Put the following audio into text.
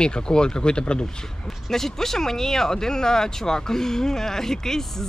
Какой-то продукции. Значить, пише мені один чувак, якийсь.